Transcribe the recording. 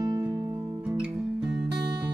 (no speech)